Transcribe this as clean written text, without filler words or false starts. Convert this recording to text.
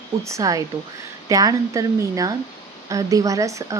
उत्साह येतो. त्यानंतर मी ना देव्हारा.